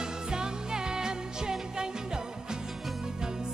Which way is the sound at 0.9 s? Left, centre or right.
Right.